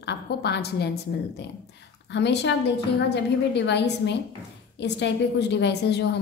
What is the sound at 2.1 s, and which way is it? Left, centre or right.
A woman's voice, left.